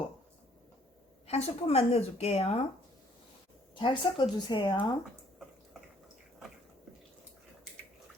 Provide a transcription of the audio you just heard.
한 스푼만 넣어줄게요. 잘 섞어주세요.